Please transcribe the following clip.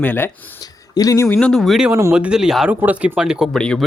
ಮೇಲೆ ಇಲ್ಲಿ ನೀವು ಇನ್ನೊಂದು ವೀಡಿಯೋವನ್ನು ಮಧ್ಯದಲ್ಲಿ ಯಾರೂ ಕೂಡ ಸ್ಕಿಪ್ ಮಾಡ್ಲಿಕ್ಕೆ ಹೋಗಬೇಡಿ. ಈಗ.